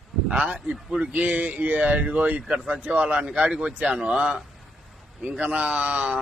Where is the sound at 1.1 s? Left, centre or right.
Right.